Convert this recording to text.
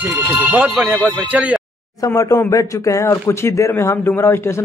ठीक है, बहुत बढ़िया, बहुत बढ़िया। चलिए हम ऑटो में बैठ चुके हैं और कुछ ही देर में हम डुमराव स्टेशन।